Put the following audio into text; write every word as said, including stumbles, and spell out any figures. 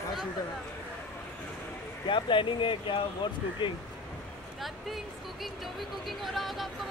क्या प्लानिंग है, क्या what's cooking? Nothing cooking, जो भी कुकिंग हो रहा होगा आपको।